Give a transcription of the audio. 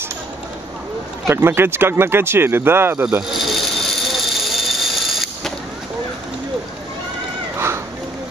Как на качели, да.